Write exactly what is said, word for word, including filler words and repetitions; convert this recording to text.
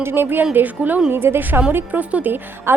Scandinavian দেশগুলোও নিজেদের সামরিক প্রস্তুতি।